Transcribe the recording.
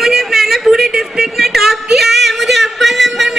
मैंने पूरी डिस्ट्रिक्ट में टॉप किया है, मुझे अव्वल नंबर।